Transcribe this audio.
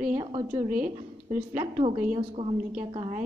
है और जो रे रिफ्लेक्ट हो गई है उसको हमने क्या कहा है?